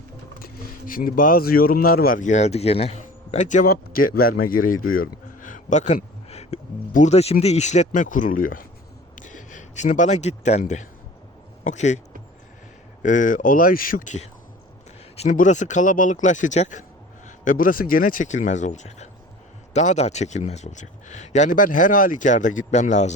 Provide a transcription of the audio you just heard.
Şimdi bazı yorumlar var geldi gene. Ben cevap verme gereği duyuyorum. Bakın, burada şimdi işletme kuruluyor. Şimdi bana git dendi. Okey. Olay şu ki. Şimdi burası kalabalıklaşacak ve burası gene çekilmez olacak. Daha daha çekilmez olacak. Yani ben her halükarda gitmem lazım.